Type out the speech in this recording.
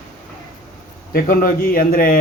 ತಗೊಂಡೋಗಿ ಅಂದರೆ.